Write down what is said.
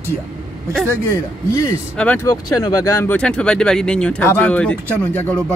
Okitegeera? Yes. Abantu b'oku channel bagambe otya nti babadde balina ennyonta gy'oli. Abantu b'oku channel njagala.